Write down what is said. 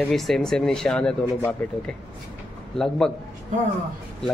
अभी same same निशान है दोनों बाप बेटों के लगभग। हाँ।